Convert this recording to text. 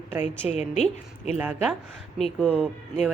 Try చేయండి. ఇలాగా మీకు.